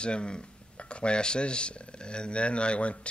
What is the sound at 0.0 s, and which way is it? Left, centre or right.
Speech, left.